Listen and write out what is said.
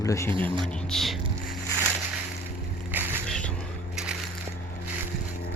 W lesie nie ma nic. Zresztą.